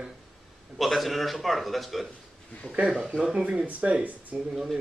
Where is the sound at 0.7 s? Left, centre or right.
Centre.